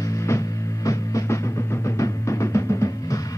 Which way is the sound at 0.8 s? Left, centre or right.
Left.